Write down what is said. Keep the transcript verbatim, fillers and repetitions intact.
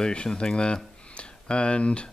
Thing there, and.